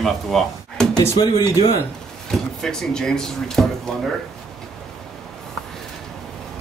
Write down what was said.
Off the wall. Hey, Sweaty, what are you doing? I'm fixing James's retarded blunder.